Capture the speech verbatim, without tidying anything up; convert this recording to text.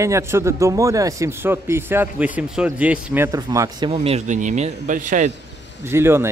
Отсюда до моря семьсот пятьдесят — восемьсот десять метров максимум, между ними. Большая зеленая.